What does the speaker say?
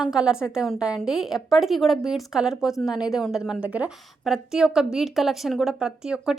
Colours అయితే ఉంటాయండి. ఎప్పటికీ కూడా బీడ్స్ కలర్ పోతుంది అనేది ఉండదు మన దగ్గర. ప్రతి ఒక్క బీడ్ కలెక్షన్ కూడా ప్రతి ఒక్కటి.